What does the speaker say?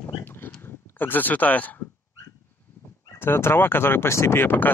Как зацветает. Это трава, которая по степи я показываю.